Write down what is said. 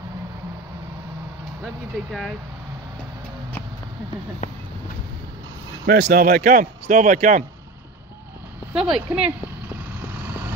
Love you, big guy. Come here, Snowflake, come. Snowflake, come. Snowflake, come here.